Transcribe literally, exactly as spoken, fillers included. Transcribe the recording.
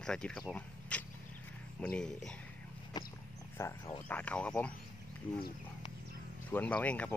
สายจิตครับผม มื้อนี้ สาเขาตากเขาครับผม อยู่ สวนเบาเองครับผม.